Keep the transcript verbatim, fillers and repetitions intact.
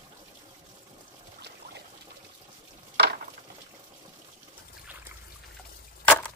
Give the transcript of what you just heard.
(no speech)